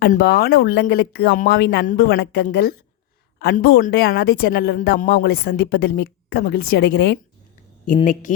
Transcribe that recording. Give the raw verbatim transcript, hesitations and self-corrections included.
அன்பான உள்ளங்களுக்கு அம்மாவின் அன்பு வணக்கங்கள். அன்பு ஒன்றே அனாதை சேனல்லிருந்து அம்மா உங்களை சந்திப்பதில் மிக்க மகிழ்ச்சி அடைகிறேன். இன்னைக்கு.